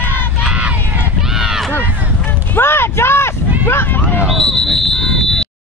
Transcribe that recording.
Run, Josh! Run! Oh, man.